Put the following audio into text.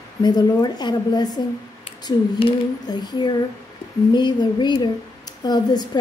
May the Lord add a blessing to you, the hearer, me, the reader of this.